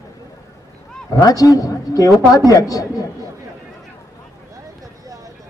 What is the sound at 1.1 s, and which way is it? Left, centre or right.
A man's voice, left.